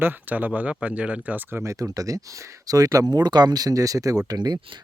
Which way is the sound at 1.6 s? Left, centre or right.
Right.